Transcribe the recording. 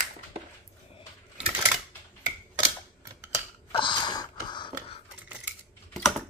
(no speech)